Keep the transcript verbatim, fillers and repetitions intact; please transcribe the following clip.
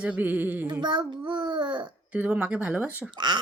যাবে। বাবু। তুমি তোমার মাকে ভালোবাসো?